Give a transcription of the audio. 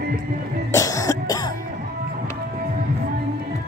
(no speech)